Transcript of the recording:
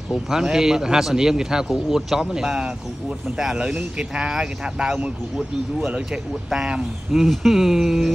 គ្រូផាន់គេហាសនាមគេថាគ្រូអួតចំនេះ បាទគ្រូអួតប៉ុន្តែឥឡូវហ្នឹងគេថាហើយគេថាដើរមួយគ្រូអួតយូរយូរឥឡូវចេះអួតតាម។